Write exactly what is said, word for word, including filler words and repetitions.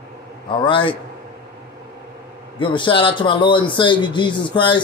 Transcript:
All right. Give a shout out to my Lord and Savior, Jesus Christ.